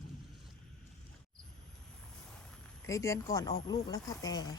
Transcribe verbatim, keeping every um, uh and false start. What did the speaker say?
เคยเดือนก่อนออกลูกแล้วค่ะแต่